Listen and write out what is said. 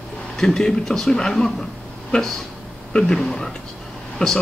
تنتهي بالتصويب على المرمى، بس بدلوا مراكز. بس.